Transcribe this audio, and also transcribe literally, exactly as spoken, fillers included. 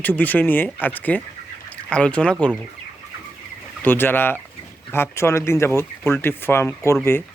কিছু বিষয় নিয়ে আজকে আলোচনা করব। তো যারা ভাবছো অনেক দিন যাবৎ পোলট্রি ফার্ম করবে।